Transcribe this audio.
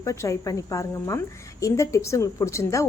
Try பண்ணி பாருங்க ma'am. இந்த டிப்ஸ் உங்களுக்கு பிடிச்சிருந்தா.